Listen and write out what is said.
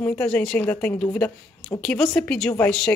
Muita gente ainda tem dúvida. O que você pediu vai chegar.